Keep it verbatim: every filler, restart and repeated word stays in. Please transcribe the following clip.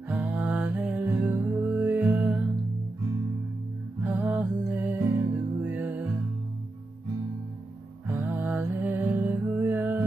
Hallelujah, Hallelujah, Hallelujah.